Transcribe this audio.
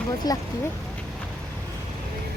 बस लागते.